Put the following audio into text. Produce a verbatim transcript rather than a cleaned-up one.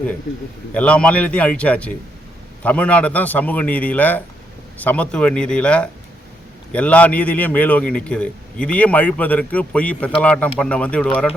எல்லா மாநிலத்தையும் அழிச்சாச்சு. தமிழ்நாடு தான் சமூக நீதியில், சமத்துவ நீதியில், எல்லா நீதியிலையும் மேலோங்கி நிற்குது. இதையும் அழிப்பதற்கு பொய் பித்தலாட்டம் பண்ண வந்து விடுவார்.